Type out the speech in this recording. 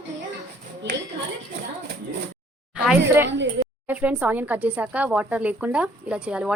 Hi friends, onion cut చేశాక water లేకుండా ఇలా చేయాలి.